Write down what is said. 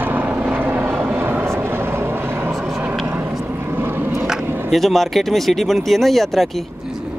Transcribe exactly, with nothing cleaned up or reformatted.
ये जो मार्केट में सीढ़ी बनती है ना यात्रा की,